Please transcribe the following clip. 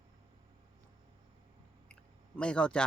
ไม่เข้าใจ